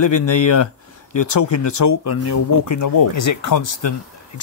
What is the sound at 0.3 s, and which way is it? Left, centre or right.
Speech, left.